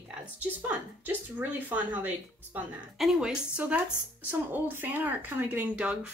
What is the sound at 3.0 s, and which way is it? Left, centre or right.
Speech, centre.